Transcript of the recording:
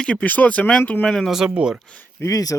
Скільки пішло цементу у мене на забор. Дивіться.